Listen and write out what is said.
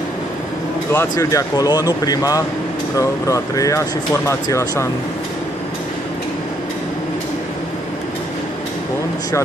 Luați-l de acolo, nu prima, vreo a treia și formați-l așa în... Bun, și a